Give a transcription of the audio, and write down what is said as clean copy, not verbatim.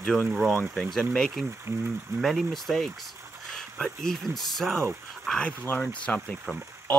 Doing wrong things and making many mistakes. But even so, I've learned something from